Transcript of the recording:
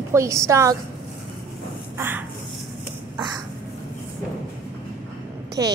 Police dog. Okay.